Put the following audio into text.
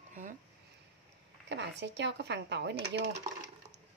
Đó. Các bạn sẽ cho cái phần tỏi này vô.